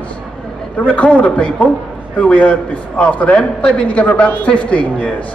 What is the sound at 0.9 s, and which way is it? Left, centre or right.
A man's voice, left.